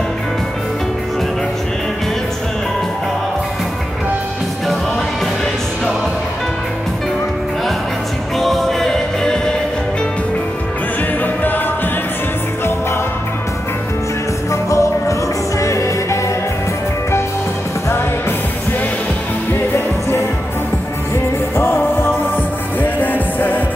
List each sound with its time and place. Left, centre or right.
8.4 s music: centre
14.5 s music: left
21.5 s music: left
22.8 s music: left